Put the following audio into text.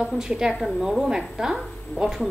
তখন সেটা একটা নরম একটা গঠন।